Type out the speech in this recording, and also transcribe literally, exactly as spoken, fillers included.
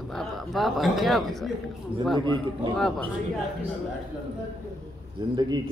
वाह वाह वाह, क्या बात है। जिंदगी कितनी वाह वाह। जिंदगी।